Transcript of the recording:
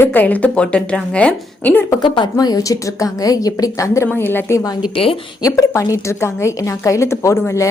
கையெழுத்து போட்டுடுறாங்க. இன்னொரு பக்கம் பத்மா யோசிச்சுட்டு இருக்காங்க, எப்படி தந்திரமா எல்லாத்தையும் வாங்கிட்டு எப்படி பண்ணிட்டு இருக்காங்க, நான் கையெழுத்து போடுவேன்ல.